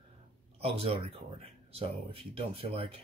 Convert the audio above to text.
auxiliary cord. So if you don't feel like